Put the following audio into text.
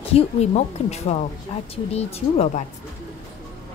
Cute remote control R2-D2 robots.